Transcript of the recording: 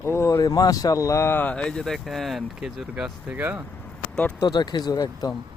ওরে মাশাআল্লাহ, এই যে দেখেন খেজুর গাছ থেকে তরতাজা খেজুর একদম।